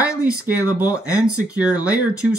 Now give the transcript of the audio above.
Highly scalable and secure layer 2